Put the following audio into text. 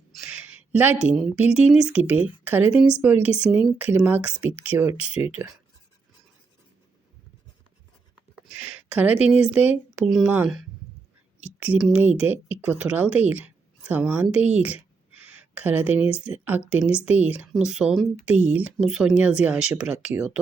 Ladin bildiğiniz gibi Karadeniz bölgesinin klimaks bitki örtüsüydü. Karadeniz'de bulunan iklim neydi? Ekvatoral değil, savan değil, Karadeniz, Akdeniz değil, muson değil. Muson yaz yağışı bırakıyordu.